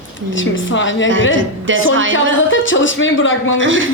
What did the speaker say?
Şimdi sahneye göre son 2 hafta zaten çalışmayı bırakmalıydık.